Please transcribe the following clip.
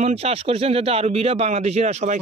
এমন চাষ করেছেন যাতে আরবিরা বাংলাদেশিরা সবাই।